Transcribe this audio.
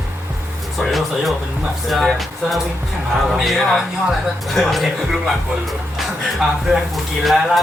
สวยโยสวยโยเป็นเหมือนเสื้อวิ่งแข่ง ภาพมีด้วยนะ ยี่ห้ออะไรบ้าง ลูกหลังคนลุก เพื่อนกูกินแล้วล่า